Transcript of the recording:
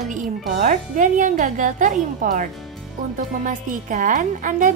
Diimport dan yang gagal terimport. Untuk memastikan, Anda